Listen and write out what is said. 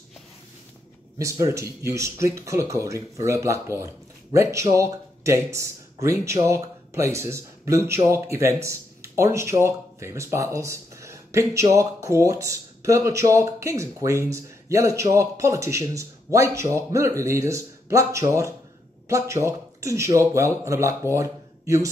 Miss Verity used strict colour coding for her blackboard. Red chalk, dates, green chalk, places, blue chalk, events, orange chalk, famous battles, pink chalk, quotes, purple chalk, kings and queens, yellow chalk, politicians, white chalk, military leaders, black chalk doesn't show up well on a blackboard, use.